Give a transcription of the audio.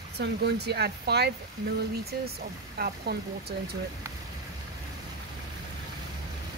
So I'm going to add 5 milliliters of pond water into it.